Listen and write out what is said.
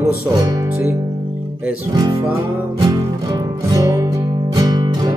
Sol, ¿sí? Es fa, sol, la.